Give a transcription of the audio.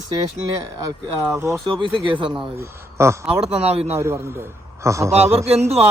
സ്റ്റേഷനിൽ ഫോറസ്റ്റ് ഓഫീസിൽ കേസ് തന്നാൽ മതി, അവിടെ തന്നാൽ മതി അവർ പറഞ്ഞിട്ട് പോയി. അപ്പൊ അവർക്ക് എന്ത്